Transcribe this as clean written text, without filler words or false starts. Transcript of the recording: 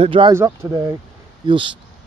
It dries up today, you'll